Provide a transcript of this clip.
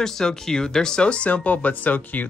They're so cute. They're so simple, but so cute.